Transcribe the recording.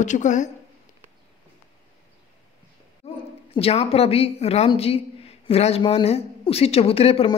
हो चुका है। जहाँ पर अभी राम जी विराजमान हैं उसी चबूतरे पर।